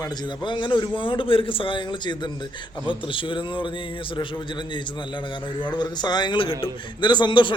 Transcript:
ചെയ്തത്. അപ്പോൾ അങ്ങനെ ഒരുപാട് പേർക്ക് സഹായങ്ങൾ ചെയ്തിട്ടുണ്ട്. അപ്പോൾ തൃശ്ശൂർ എന്ന് പറഞ്ഞു കഴിഞ്ഞാൽ സുരേഷ് ഗോപി ചേട്ടൻ ജയിച്ചത് നല്ലതാണ്. കാരണം ഒരുപാട് പേർക്ക് സഹായങ്ങൾ കിട്ടും. ഇതിന്റെ സന്തോഷം.